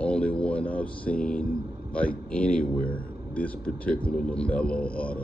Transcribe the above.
Only one I've seen like anywhere, this particular LaMelo auto.